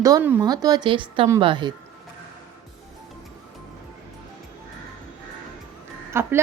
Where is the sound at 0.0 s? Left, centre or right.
Centre.